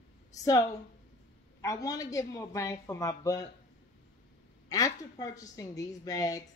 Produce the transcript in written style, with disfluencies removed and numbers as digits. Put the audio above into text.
So I want to get more bang for my buck. After purchasing these bags,